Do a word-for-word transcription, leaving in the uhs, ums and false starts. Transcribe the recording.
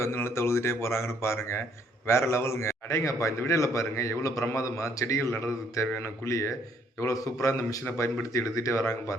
வந்து நிலத்தை உழுதுட்டே போகிறாங்கன்னு பாருங்க. வேற லெவலுங்க. அடேங்கப்பா, இந்த வீடியோவில் பாருங்க எவ்வளோ பிரமாதமாக செடிகள் நடுறதுக்கு தேவையான குழியை எவ்வளோ சூப்பராக இந்த மிஷினை பயன்படுத்தி எடுத்துகிட்டே வராங்க பாருங்க.